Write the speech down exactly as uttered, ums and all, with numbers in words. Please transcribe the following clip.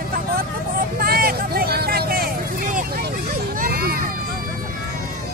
Opa, kau.